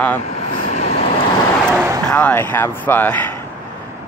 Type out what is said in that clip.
I have